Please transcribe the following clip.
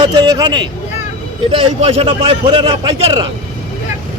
হচ্ছে এখানে এটা এই পয়সাটা পায় ফোরেরা, পাইকাররা।